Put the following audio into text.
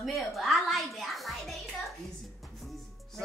But I like that. I like that, you know. Easy. It's easy.